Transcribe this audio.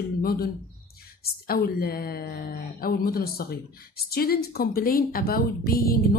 المدن أو المدن الصغيرة. Students complain about being.